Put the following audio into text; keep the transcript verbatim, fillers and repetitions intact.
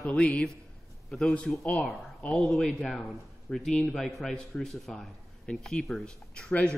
Believe, but those who are all the way down, redeemed by Christ crucified, and keepers, treasure.